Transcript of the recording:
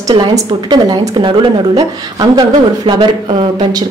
Lines போட்டுட்டு அந்த லைன்ஸ்க்கு நடுவில் நடுவில் அங்கங்கே ஒரு ஃப்ளவர் பஞ்ச்.